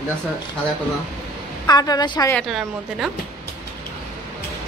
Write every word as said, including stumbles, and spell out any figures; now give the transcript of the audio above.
এটা আছে সাড়ে আট আনা। আট আনা সাড়ে আট আনার মধ্যে না?